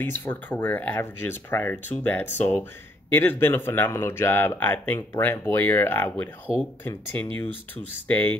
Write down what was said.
Least for career averages prior to that. So it has been a phenomenal job. I think Brant Boyer, I would hope, continues to stay.